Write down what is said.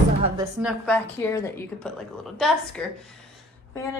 Also have this nook back here that you could put like a little desk or vanity.